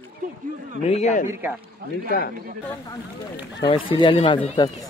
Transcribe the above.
মৃগেল, মিরকা। সবাই সিরিয়ালি মাছ ধরতে আসতেছে।